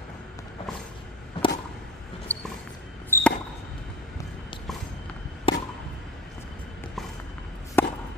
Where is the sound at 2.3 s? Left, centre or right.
Centre.